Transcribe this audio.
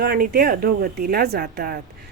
आणि ते अधोगतीला जातात.